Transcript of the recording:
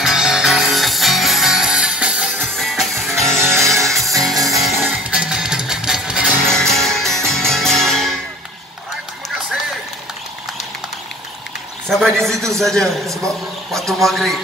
Alright, terima kasih. Sampai di situ saja sebab waktu maghrib.